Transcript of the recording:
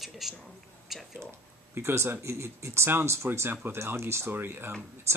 Traditional jet fuel. Because it sounds, for example, the algae story, it